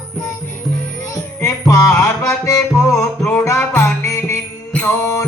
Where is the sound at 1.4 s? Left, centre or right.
Left.